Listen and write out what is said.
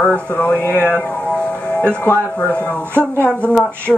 Personal, yes. It's quite personal. Sometimes I'm not sure.